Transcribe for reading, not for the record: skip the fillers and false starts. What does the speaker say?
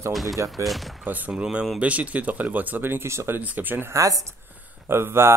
عضو کف custom room مون بشید که داخل واتساپ، لینکش داخل description هست. و.